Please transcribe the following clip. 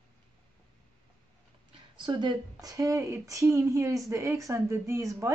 So the T in here is the x and the d is y.